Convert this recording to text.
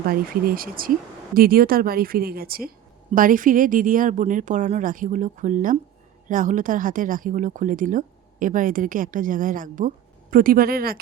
বাড়ি ফিরে এসেছি। দিদিও তার বাড়ি ফিরে গেছে। বাড়ি ফিরে দিদি আর বোনের পরানো রাখিগুলো খুললাম। রাহুলও তার হাতের রাখিগুলো খুলে দিল। এবার এদেরকে একটা জায়গায় রাখবো। প্রতিবারের রাখি।